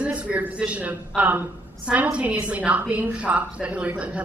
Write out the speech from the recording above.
In this weird position of simultaneously not being shocked that Hillary Clinton had